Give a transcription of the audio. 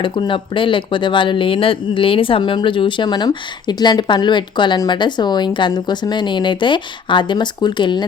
పడుకున్నప్పుడే లేకపోతే వాళ్ళు లేని సమయంలో చూసే మనం ఇట్లాంటి పనులు పెట్టుకోవాలన్నమాట. సో ఇంకా అందుకోసమే నేనైతే ఆద్యమ్మ స్కూల్కి వెళ్ళిన.